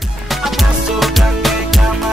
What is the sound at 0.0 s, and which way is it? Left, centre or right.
Music, centre.